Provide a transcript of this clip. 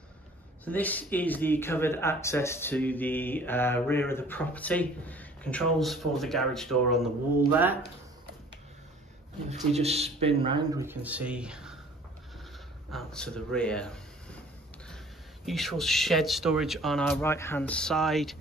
So this is the covered access to the rear of the property. Controls for the garage door on the wall there. If we just spin round, we can see out to the rear. Useful shed storage on our right hand side.